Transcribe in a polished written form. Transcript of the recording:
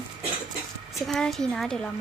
15 นาทีนะ เดี๋ยวเรา